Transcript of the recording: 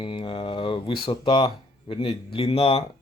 Висота, вернее, длина.